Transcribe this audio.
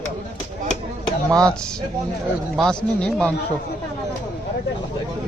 মাছ মাছ নিনি, মাংস।